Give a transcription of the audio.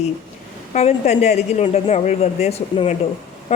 അവൻ തന്റെ അരികിലുണ്ടെന്ന് അവൾ വെറുതെ സ്വപ്നം കണ്ടു.